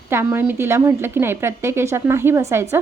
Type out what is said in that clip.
त्यामुळे मी तिला म्हटलं की नाही, प्रत्येक याच्यात नाही बसायचं.